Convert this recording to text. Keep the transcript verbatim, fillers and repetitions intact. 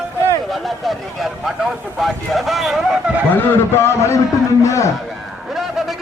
வழக்கறிஞர் மனோஜ் பாண்டியன். வழி விடுப்பா, வழி விட்டு நின்னு.